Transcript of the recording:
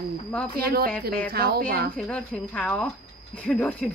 บ่เปลี่ยน ขี่รถขึ้นเขา 88 บ่เปลี่ยน ขึ้นรถขึ้นเขา ขึ้นรถขึ้น